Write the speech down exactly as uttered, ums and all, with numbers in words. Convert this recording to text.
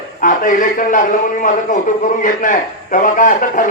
आता इलेक्शन लागलं म्हणून मी माझं कौतुक करून घेत नाही. तेव्हा काय असं ठरलं.